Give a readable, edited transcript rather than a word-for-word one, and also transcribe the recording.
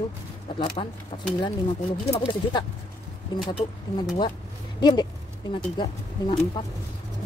48, 49, 50. Ini 50 udah sejuta. 51, 52, diam deh. 53, 54.